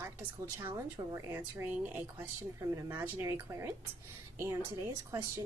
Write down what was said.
Back to School Challenge, where we're answering a question from an imaginary querent. And today's question